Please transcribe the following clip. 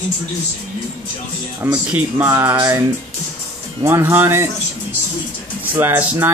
I'm gonna keep my 100 slash